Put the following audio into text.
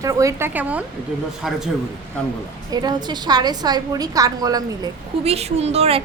এটার ওয়েটটা কেমন? এটা হলো 6.5 ভরি কানগোলা। এটা হচ্ছে 6.5 ভরি কানগলা মিলে। খুবই সুন্দর।